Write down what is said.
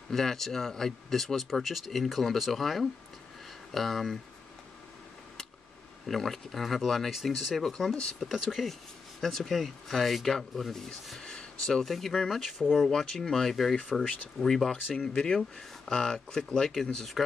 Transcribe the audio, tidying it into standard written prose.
That this was purchased in Columbus, Ohio. I don't have a lot of nice things to say about Columbus, but that's okay. That's okay. I got one of these. So thank you very much for watching my very first reboxing video. Click like and subscribe.